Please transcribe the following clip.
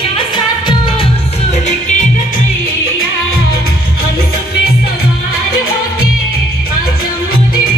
सातो सुर के रचैया, हंस पे सवार होके आजा मोरी।